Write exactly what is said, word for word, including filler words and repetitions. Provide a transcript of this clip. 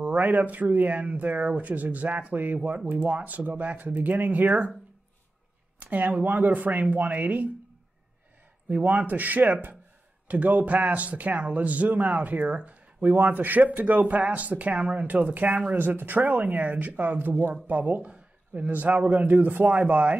Right up through the end there, which is exactly what we want. So go back to the beginning here. And we want to go to frame one eighty. We want the ship to go past the camera. Let's zoom out here. We want the ship to go past the camera until the camera is at the trailing edge of the warp bubble. And this is how we're going to do the flyby.